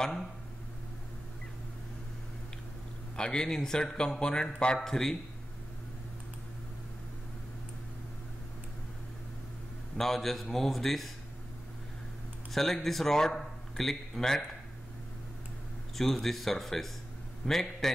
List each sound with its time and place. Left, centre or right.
3.2 s speech: centre
9.9 s a man's voice: centre
12.5 s speech: centre
16.0 s a man's voice: centre